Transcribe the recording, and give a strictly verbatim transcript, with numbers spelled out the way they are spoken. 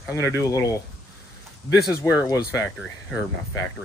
I'm gonna do a little, this is where it was factory, or not factory.